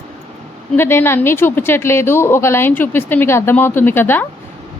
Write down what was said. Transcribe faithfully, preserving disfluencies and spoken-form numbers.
ఇంకా నేను అన్నీ చూపించట్లేదు, ఒక లైన్ చూపిస్తే మీకు అర్థమవుతుంది కదా.